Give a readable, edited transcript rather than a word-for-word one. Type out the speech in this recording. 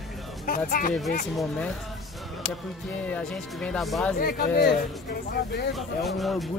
Para descrever esse momento, até porque a gente que vem da base é um orgulho.